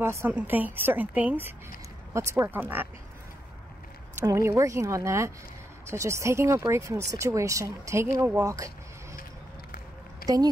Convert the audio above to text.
About certain things, let's work on that. And when you're working on that, so just taking a break from the situation, taking a walk, then you